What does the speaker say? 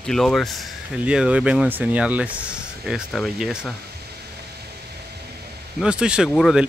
Lovers, el día de hoy vengo a enseñarles esta belleza. No estoy seguro del